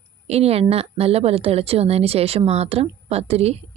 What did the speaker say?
ഇനി എണ്ണ നല്ലപോലെ തിളച്ച് വന്നതിന് ശേഷം മാത്രം പത്തിരി.